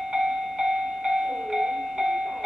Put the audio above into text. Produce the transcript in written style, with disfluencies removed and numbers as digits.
(no speech)